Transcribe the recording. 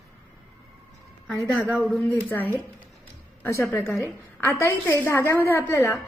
आणि धागा ओढून घ्यायचा आहे अशा प्रकारे. आता इथे धाग्यामध्ये आपल्याला